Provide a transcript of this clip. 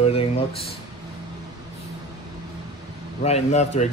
Everything looks. Right and left are